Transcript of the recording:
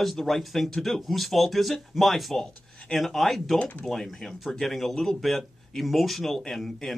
The right thing to do. Whose fault is it? My fault. And I don't blame him for getting a little bit emotional and